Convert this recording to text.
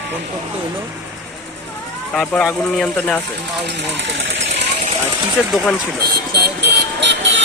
Phone করতে এলো। তারপর আগুন নিয়ন্ত্রণে আসে। আগুন নিয়ন্ত্রণে আসে। আর কিসের দোকান ছিল? চায়ের দোকান।